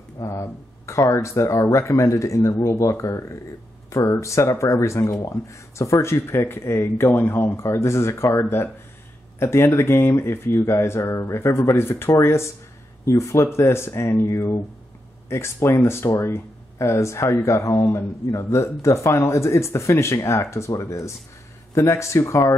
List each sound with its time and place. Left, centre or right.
0.2 s speech: left